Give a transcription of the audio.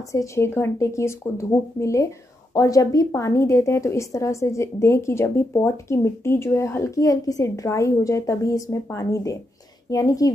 से 6 घंटे की इसको धूप मिले। और जब भी पानी देते हैं तो इस तरह से दें कि जब भी पॉट की मिट्टी जो है हल्की हल्की सी ड्राई हो जाए तभी इसमें पानी दें, यानी कि।